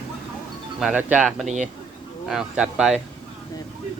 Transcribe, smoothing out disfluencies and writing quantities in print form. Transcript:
มาแล้วจ้ามันนี้ อ้าวจัดไป